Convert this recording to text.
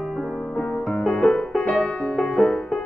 (no speech)